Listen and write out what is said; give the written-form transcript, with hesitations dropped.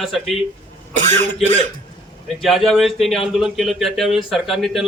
साठी आंदोलन केलं आणि ज्या ज्या वेळेस त्यांनी आंदोलन केलं त्या त्यावेळेस सरकारने त्यांना.